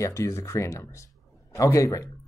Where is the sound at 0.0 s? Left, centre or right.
Left.